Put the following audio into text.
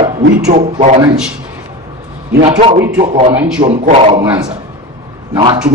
Wito kwa wananchi. Ninatoa wito kwa wananchi wa mkoa wa Mwanza na watu.